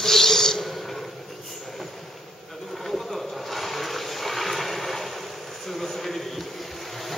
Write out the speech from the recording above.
でもこの方はちゃんと普通の滑りでいいと思う。